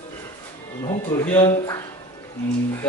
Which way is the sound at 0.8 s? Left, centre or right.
Centre.